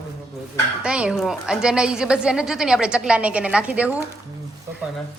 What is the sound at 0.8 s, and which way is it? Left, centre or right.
A woman's voice, centre.